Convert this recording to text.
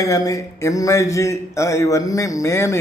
కానీ ఎంఐజీ ఇవన్నీ మెయిన్.